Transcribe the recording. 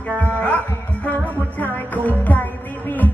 กายหาผู้ชายถูกใจไม่มี